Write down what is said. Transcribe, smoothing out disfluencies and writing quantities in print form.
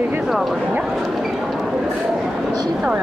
되게 좋아하거든요. 시저요.